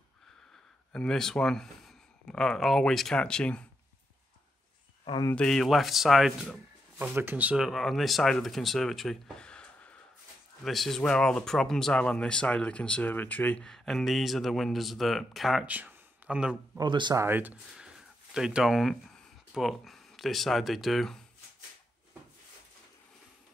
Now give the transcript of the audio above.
And this one, always catching. On the left side of the on this side of the conservatory. This is where all the problems are on this side of the conservatory, and these are the windows that catch. On the other side, they don't, but this side they do.